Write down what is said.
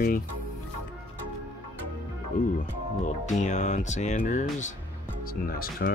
Ooh, a little Deion Sanders. It's a nice card.